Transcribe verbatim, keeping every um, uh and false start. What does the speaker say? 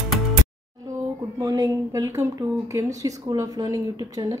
Hello, good morning. Welcome to Chemistry School of Learning YouTube channel.